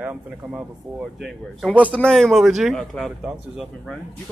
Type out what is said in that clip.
Album finna come out before January. And what's the name of it, G? Clouded Thoughts is up and running. You